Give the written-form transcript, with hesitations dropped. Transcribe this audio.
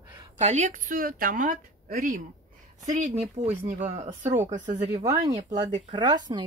Коллекцию томат Рим. Среднепозднего срока созревания, плоды красные.